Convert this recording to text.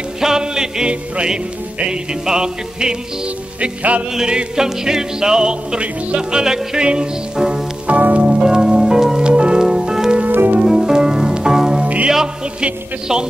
Kalle Efraim, ej din make finns. Kalle, du kan tjusa och brusa alla kvinns. Ja, hon fick det som.